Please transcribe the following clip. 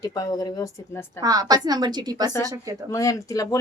टिपा वगैरे व्यवस्थित नसतात. हा, 5 नंबरची टीप असते शक्यतो. मग तिला बोल.